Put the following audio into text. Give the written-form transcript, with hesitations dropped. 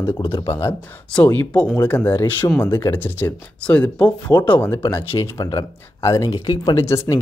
வந்து கொடுத்துருப்பாங்க. ஸோ இப்போது உங்களுக்கு அந்த ரெஷ்யூம் வந்து கிடச்சிருச்சு. ஸோ இது இப்போது ஃபோட்டோ வந்து இப்போ நான் சேஞ்ச் பண்ணுறேன். அதை நீங்கள் கிளிக் பண்ணிட்டு ஜஸ்ட் நீங்கள்